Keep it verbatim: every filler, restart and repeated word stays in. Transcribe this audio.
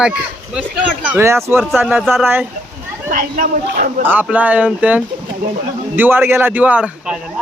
वेळासवरचा नजारा आहे आपला. नंतर दिवाड गेला, दिवाड.